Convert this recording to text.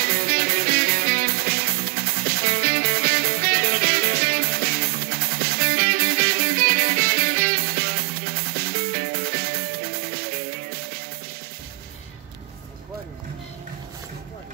(no speech)